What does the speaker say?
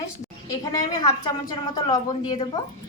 এখানে আমি হাফ চামচের মতো লবণ দিয়ে দেবো।